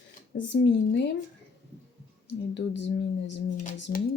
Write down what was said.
Зміни. Йдуть зміни, зміни, зміни.